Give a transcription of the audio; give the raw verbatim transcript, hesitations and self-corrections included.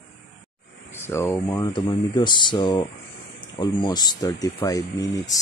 So mao na to mga amigos. So almost thirty-five minutes.